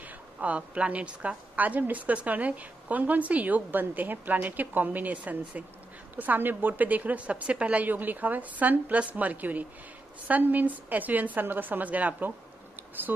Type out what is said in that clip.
Planets का। आज हम डिस्कस कर रहे हैं कौन कौन से योग बनते हैं प्लैनेट के कॉम्बिनेशन से। तो सामने बोर्ड पे देख रहे हो, सबसे पहला योग लिखा हुआ है sun plus Mercury. Sun means SUN, sun मतलब समझ गए आप लोग,